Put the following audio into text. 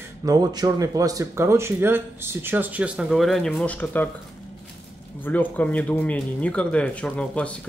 Но вот черный пластик. Короче, я сейчас, честно говоря, немножко так в легком недоумении. Никогда я черного пластика